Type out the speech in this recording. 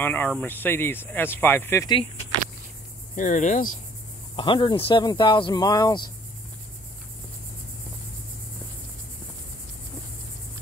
On our Mercedes S550. Here it is, 107,000 miles.